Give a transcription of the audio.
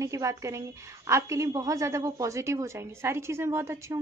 की बात करेंगे, आपके लिए बहुत ज़्यादा वो पॉजिटिव हो जाएंगे, सारी चीज़ें बहुत अच्छी होंगी।